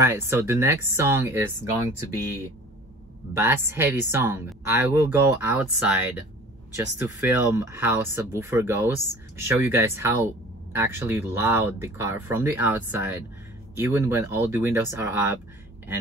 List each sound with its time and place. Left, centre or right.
0.0 s speech: centre
3.3 s speech: centre